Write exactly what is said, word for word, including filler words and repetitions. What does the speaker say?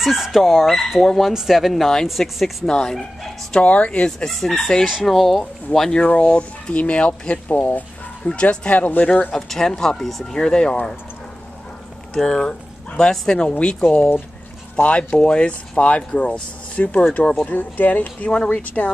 This is Star four one seven nine six six nine. Star is a sensational one-year-old female pit bull who just had a litter of ten puppies, and here they are. They're less than a week old, five boys, five girls. Super adorable. Danny, do you want to reach down?